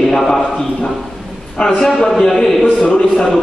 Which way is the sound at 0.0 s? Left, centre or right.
Centre.